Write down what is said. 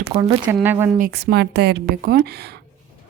ಇಟ್ಕೊಂಡು ಚೆನ್ನಾಗಿ ಒಂದು ಮಿಕ್ಸ್ ಮಾಡ್ತಾ ಇರಬೇಕು.